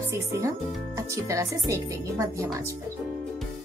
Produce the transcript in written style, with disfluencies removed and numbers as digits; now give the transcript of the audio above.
इसे हम अच्छी तरह से सेक लेंगे मध्यम आंच पर।